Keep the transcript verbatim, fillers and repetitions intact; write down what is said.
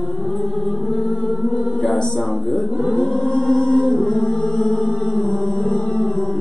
You guys sound good.